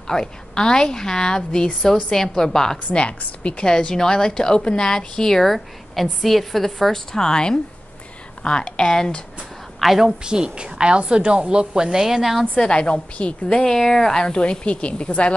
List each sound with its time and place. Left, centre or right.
0.0 s speech: centre
2.9 s a woman's voice: left
3.6 s speech: centre
9.8 s a woman's voice: centre
10.2 s a woman's voice: centre
12.5 s a woman's voice: left
13.7 s a woman's voice: centre; by 15.3 s left